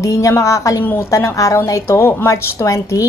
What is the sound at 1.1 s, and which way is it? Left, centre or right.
Speech, left.